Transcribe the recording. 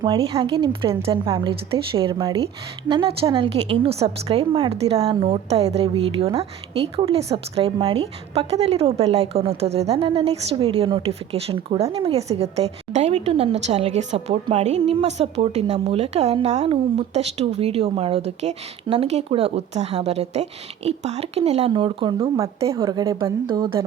ಮಾಡಿ, ಹಾಗೆ ನಿಮ್ಮ friends and family ಜೊತೆ ಶೇರ್ ಮಾಡಿ. ನನ್ನ ಚಾನಲ್ಗೆ ಇನ್ನೂ ಸಬ್ಸ್ಕ್ರೈಬ್ ಮಾಡ್ದಿರಾ ನೋಡ್ತಾ ಇದ್ದರೆ ವೀಡಿಯೋನ ಈ ಕೂಡಲೇ ಸಬ್ಸ್ಕ್ರೈಬ್ ಮಾಡಿ. ಪಕ್ಕದಲ್ಲಿರೋ ಬೆಲ್ ಐಕಾನ್ ಒತ್ತೋದ್ರಿಂದ ನನ್ನ next video notification ಕೂಡ ನಿಮಗೆ ಸಿಗುತ್ತೆ. ದಯವಿಟ್ಟು ನನ್ನ ಚಾನಲ್ಗೆ ಸಪೋರ್ಟ್ ಮಾಡಿ. ನಿಮ್ಮ ಸಪೋರ್ಟಿನ ಮೂಲಕ ನಾನು ಮತ್ತಷ್ಟು ವೀಡಿಯೋ ಮಾಡೋದಕ್ಕೆ ನನಗೆ ಕೂಡ ಉತ್ಸಾಹ ಬರುತ್ತೆ. ಈ ಪಾರ್ಕನ್ನೆಲ್ಲ ನೋಡಿಕೊಂಡು ಮತ್ತೆ ಹೊರಗಡೆ ಬಂದು.